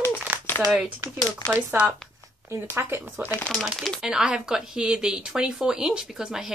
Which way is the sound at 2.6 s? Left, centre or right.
Right.